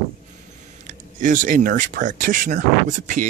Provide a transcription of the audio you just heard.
is a nurse practitioner with a